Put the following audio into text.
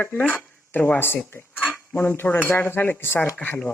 टाकलं तर वास येते, म्हणून थोडं जाड झालं की सारखं हलवा.